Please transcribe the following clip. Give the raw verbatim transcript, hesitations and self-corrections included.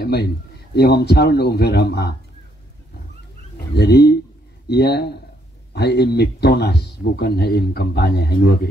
Main. Ia ham calon um feram a. Jadi ia hai im miktonas, bukan hai im kampanye hai.